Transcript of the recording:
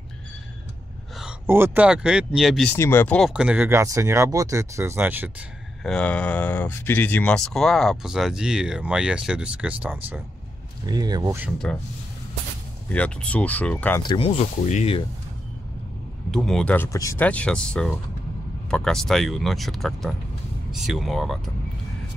Вот так, это необъяснимая пробка, навигация не работает, значит, впереди Москва, а позади моя исследовательская станция. И, в общем-то, я тут слушаю кантри-музыку и думаю даже почитать сейчас, пока стою, но что-то как-то сил маловато.